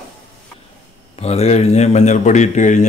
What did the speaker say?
അപ്പോൾ അത് കഴിഞ്ഞ് മഞ്ഞൾപ്പൊടി ഇട്ട് കഴിഞ്ഞ്.